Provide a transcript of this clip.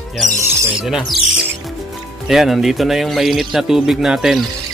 Yan, pwede na. Ayan, nandito na yung mainit na tubig natin.